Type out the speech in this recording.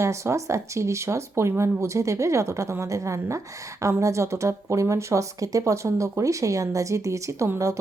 Sauce আর chilli sauce পরিমাণ বুঝে দেবে যতটা তোমাদের রান্না। আমরা যতটা পরিমাণ সস খেতে পছন্দ করি সেই আন্দাজেই দিয়েছি, তোমরাও।